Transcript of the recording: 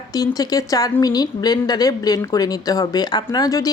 3 থেকে 4 মিনিট ব্লেন্ডারে ব্লেন্ড করে নিতে হবে। আপনারা যদি